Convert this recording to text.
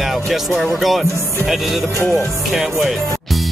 Now, guess where we're going? Headed to the pool. Can't wait.